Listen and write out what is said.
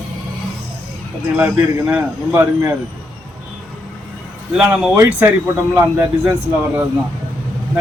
பார்த்தீங்களா எப்படி இருக்குன்னு? ரொம்ப அருமையாக இருக்குது. இதெல்லாம் நம்ம ஒயிட் saree போட்டோம்ல, அந்த டிசைன்ஸில் வர்றது தான்.